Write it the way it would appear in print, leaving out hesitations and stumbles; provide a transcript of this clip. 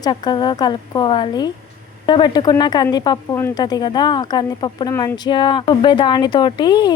చక్కగా కలుపుకోవాలి. పెట్టుకున్న కందిపప్పు ఉంటుంది కదా, ఆ కందిపప్పును మంచిగా రుబ్బే దానితోటి.